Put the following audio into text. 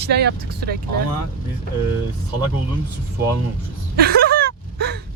Şeyler yaptık sürekli. Ama biz salak olduğumuz için su almamışız.